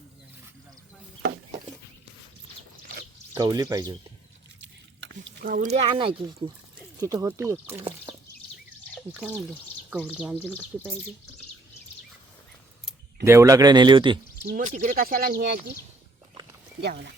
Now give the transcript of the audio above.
कवली पाहिजे होती. कवली आणायचीच नाही, तिथं होती एक कवली. चांगली कवली अजून कशी पाहिजे? देवलाकडे नेली होती. मग तिकडे कशाला न्यायची? द्यावं.